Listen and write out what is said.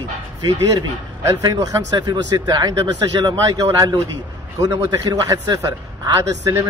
في ديربي 2005-2006 عندما سجل مايكا والعلودي، كنا متأخرين 1-0، عاد السلام.